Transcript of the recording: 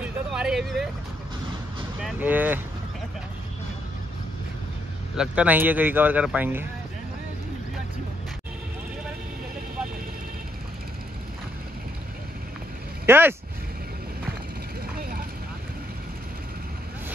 ये लगता नहीं है कि रिकवर कर पाएंगे। यस।